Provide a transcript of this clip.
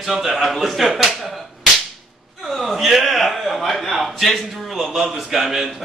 Jump that high, but let's do it. Yeah! I might now. Jason Derulo, love this guy, man.